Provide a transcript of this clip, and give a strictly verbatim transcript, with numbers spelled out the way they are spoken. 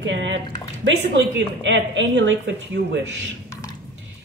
You can add, basically you can add any liquid you wish.